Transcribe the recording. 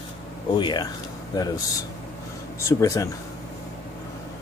Oh yeah, that is super thin.